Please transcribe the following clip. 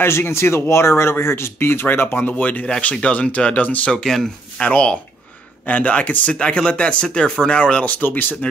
As you can see, the water right over here just beads right up on the wood. It actually doesn't soak in at all. And I could let that sit there for an hour. That'll still be sitting there.